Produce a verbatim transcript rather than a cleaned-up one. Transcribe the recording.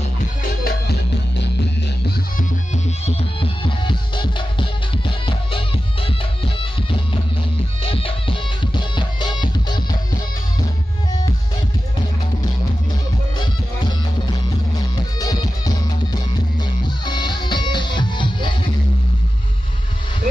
Satu.